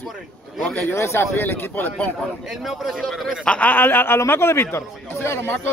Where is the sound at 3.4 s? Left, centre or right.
Centre; by 5.5 s left.